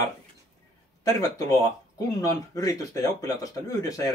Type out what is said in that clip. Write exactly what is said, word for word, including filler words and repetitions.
Tervetuloa kunnan, yritysten ja oppilaitosten yhdessä.